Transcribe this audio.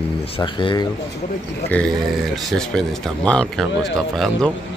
Mensaje que el césped está mal, que algo está fallando.